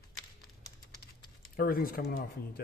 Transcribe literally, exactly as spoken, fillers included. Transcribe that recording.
Everything's coming off when you